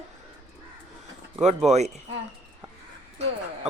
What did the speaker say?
Good boy.